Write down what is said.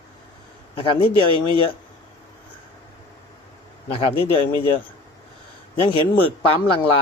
นะครับนิดเดียวเองไม่เยอะ นะครับนิดเดียวเองไม่เยอะ ยังเห็นหมึกปั๊มลางๆ